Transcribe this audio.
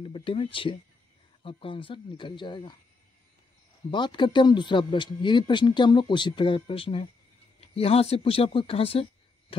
बटे में 6, आपका आंसर निकल जाएगा। बात करते हैं हम दूसरा प्रश्न। ये भी प्रश्न क्या हम लोग उसी प्रकार का प्रश्न है। यहाँ से पूछे आपको कहाँ से?